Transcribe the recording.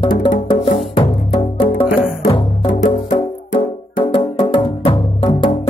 (no speech)